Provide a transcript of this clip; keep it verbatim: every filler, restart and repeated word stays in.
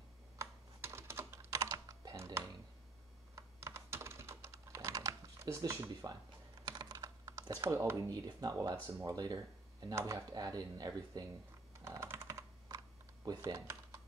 Pending, pending. This, this should be fine. That's probably all we need. If not, we'll add some more later. And now we have to add in everything uh, within.